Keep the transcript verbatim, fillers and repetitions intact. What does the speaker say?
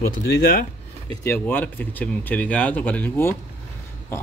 Botão de ligar. Apertei agora, pensei que tinha, não tinha ligado, agora ligou. Ó.